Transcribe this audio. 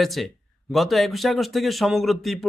হয়েছে। গত 21 আগস্ট থেকে সমগ্র ত্রিপুরা।